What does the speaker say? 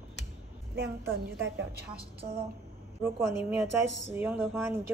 亮灯就代表 charge 着咯。如果你没有在使用的话，你就。